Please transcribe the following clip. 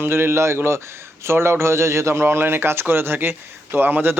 আলহামদুলিল্লাহ এগুলো sold out হয়ে যায়, যেহেতু আমরা অনলাইনে কাজ করে থাকি। তো আমাদের।